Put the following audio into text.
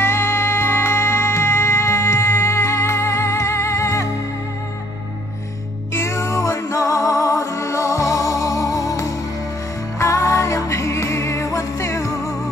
You are not alone. I am here with you.